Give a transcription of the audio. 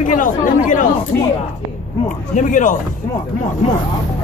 Get off. Let me get off. Come on. Let me get off. Come on, come on, come on.